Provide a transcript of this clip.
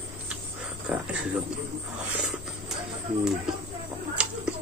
Ka·sujok.